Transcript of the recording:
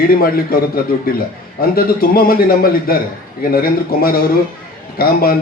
ಬೀಡಿ ಮಾಡ್ಲಿಕ್ಕೆ ಅವ್ರ ಹತ್ರ ದುಡ್ಡಿಲ್ಲ. ಅಂಥದ್ದು ತುಂಬ ಮಂದಿ ನಮ್ಮಲ್ಲಿ ಇದ್ದಾರೆ. ಈಗ ನರೇಂದ್ರ ಕುಮಾರ್ ಅವರು ಕಾಂಬ.